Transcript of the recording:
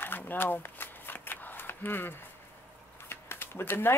I don't know. With the Knight